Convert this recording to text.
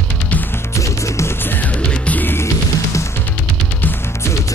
Total mortality.